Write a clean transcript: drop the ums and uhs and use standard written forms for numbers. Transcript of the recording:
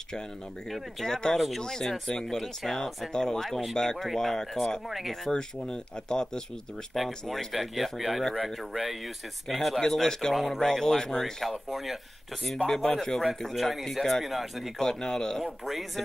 China number here because I thought it was the same thing, but it's not. I thought I was going back to why I caught the first one. I thought this was the response to this, to a different director. FBI Director Wray used his speech Gonna have to get a list going about those ones. In California to Seem to be a bunch of them because Peacock been putting out a more brazen.